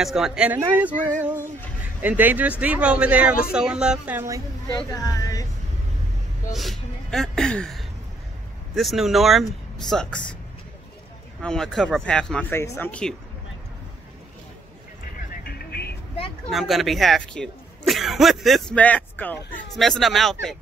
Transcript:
Mask on. And Anaya's World. And Dangerous Diva over there of the So in Love family. Hey guys. This new norm sucks. I don't want to cover up half my face. I'm cute. And I'm going to be half cute with this mask on. It's messing up my outfit.